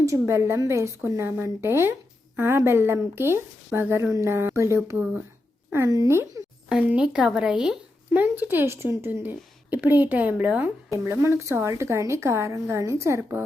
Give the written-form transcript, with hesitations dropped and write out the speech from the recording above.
కొంచెం బెల్లం వేసుకున్నామంటే ఆ బెల్లంకి వగరున్న పులుపు అన్నీ కవర్ అయ్యి మంచి టేస్ట్ ఉంటుంది. ఇప్పుడు ఈ టైంలో మనకు సాల్ట్ కానీ కారం కానీ.